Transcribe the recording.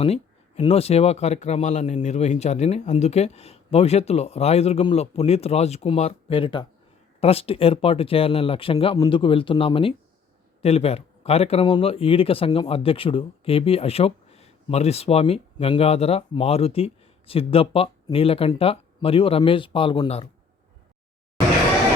అని ఎన్నో సేవా కార్యక్రమాలను నిర్వహించారని, అందుకే భవిష్యత్తులో రాయదుర్గంలో పునీత్ రాజ్ కుమార్ పేరిట ట్రస్ట్ ఏర్పాటు చేయాలనే లక్ష్యంగా ముందుకు వెళ్తున్నామని తెలిపారు. కార్యక్రమంలో ఈడిగ సంఘం అధ్యక్షుడు కేబి అశోక్, మర్రిస్వామి, గంగాధర, మారుతి, సిద్ధప్ప, నీలకంఠ మరియు రమేష్ పాల్గొన్నారు.